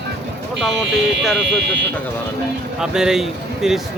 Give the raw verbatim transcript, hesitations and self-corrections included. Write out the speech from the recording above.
মোটামুটি তেরো চোদ্দশো টাকা ভাড়া লাগে। আপনার এই তিরিশ।